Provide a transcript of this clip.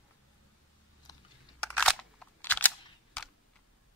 (no speech)